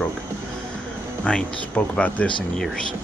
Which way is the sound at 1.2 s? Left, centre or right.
Centre.